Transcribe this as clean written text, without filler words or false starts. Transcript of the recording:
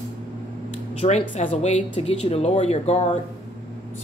Drinks as a way to get you to lower your guard.